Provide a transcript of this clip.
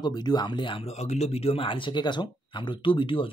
Video हामीले हाम्रो अघिल्लो भिडियोमा हालिसकेका छौँ। हाम्रो त्यो भिडियो।